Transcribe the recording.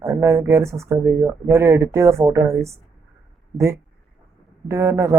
എല്ലാവരും കയറി സബ്സ്ക്രൈബ് ചെയ്യുക. ഞാനൊരു എഡിറ്റ് ചെയ്ത ഫോട്ടോ ആണ് ഗൈസ്. ഇത്.